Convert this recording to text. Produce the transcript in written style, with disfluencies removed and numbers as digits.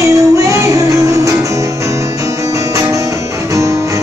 The way I look.